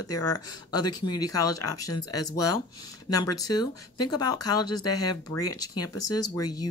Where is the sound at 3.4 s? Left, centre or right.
Centre.